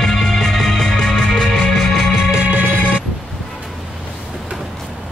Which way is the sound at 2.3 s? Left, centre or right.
Right.